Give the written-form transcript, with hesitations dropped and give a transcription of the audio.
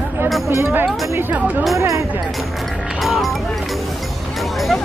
Fish byte করলে সব দৌড়ায় যায়।